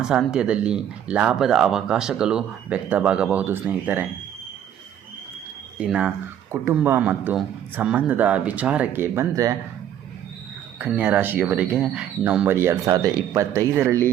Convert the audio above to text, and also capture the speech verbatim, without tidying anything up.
ಮಾಸಾಂತ್ಯದಲ್ಲಿ ಲಾಭದ ಅವಕಾಶಗಳು ವ್ಯಕ್ತವಾಗಬಹುದು ಸ್ನೇಹಿತರೆ. ಇನ್ನು ಕುಟುಂಬ ಮತ್ತು ಸಂಬಂಧದ ವಿಚಾರಕ್ಕೆ ಬಂದರೆ, ಕನ್ಯಾ ರಾಶಿಯವರಿಗೆ ನವೆಂಬರ್ ಎರಡು ಸಾವಿರದ ಇಪ್ಪತ್ತೈದರಲ್ಲಿ.